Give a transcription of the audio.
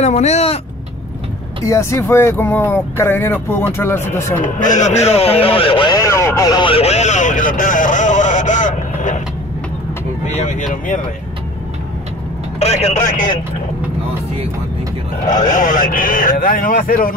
La moneda y así fue como Carabineros pudo controlar la situación. Miren los vidrios de los camiones. Pongámosle bueno, pongámosle bueno, que lo están agarrando por acá atrás. Ya me dieron mierda ya. Rajen, rajen. No, sí, ¿cuánto hay que rajar? Hagámosla aquí. Dale, no va a ser.